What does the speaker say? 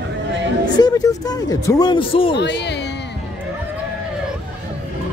Saber-tooth tiger, Tyrannosaurus. Oh, yeah.